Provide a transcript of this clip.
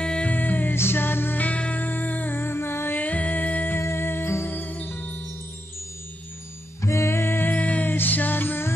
Xanana, ê, Xanana.